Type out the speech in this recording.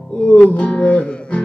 Oh,